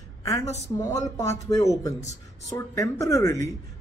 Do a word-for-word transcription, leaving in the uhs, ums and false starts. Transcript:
And a small pathway opens. So temporarily,